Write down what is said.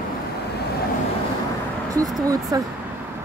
Чувствуется.